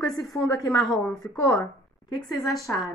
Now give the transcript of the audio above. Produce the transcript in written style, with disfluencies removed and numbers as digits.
Com esse fundo aqui marrom, não ficou? O que que vocês acharam?